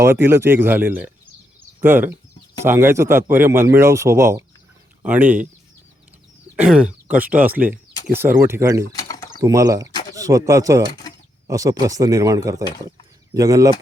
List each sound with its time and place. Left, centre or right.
0.0 s speech: centre
6.6 s speech: centre
8.9 s a sound: centre
9.4 s speech: centre